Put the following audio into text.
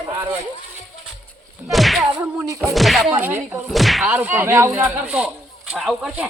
હવે હું નહીં કરું. હવે નહીં કરું. સારું પણ હવે આવું ના કરતો. આવું કરશે.